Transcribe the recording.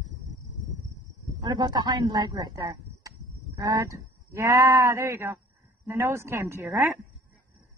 What about the hind leg right there? Good. Yeah, there you go. The nose came to you, right?